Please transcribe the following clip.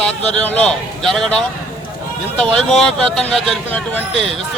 ఆధ్వర్యంలో జరగడం, ఇంత వైభవోపేతంగా జరిపినటువంటి విశ్వ